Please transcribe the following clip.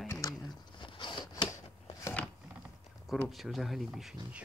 Він. В коробці взагалі більше нічого.